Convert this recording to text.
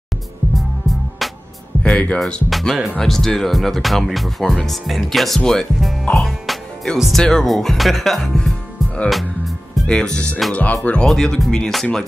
Hey guys, man, I just did another comedy performance, and guess what? Oh, it was terrible. It was awkward. All the other comedians seemed like